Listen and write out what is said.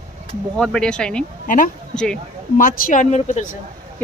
बहुत बढ़िया शाइनिंग है ना जी। मात्र 96 रुपये दर्जन।